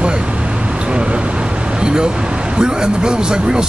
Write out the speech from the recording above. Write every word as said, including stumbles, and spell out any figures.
Way. You know, we don't. And the brother was like, we don't.